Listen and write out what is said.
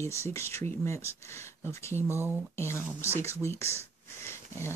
Did 6 treatments of chemo in 6 weeks. And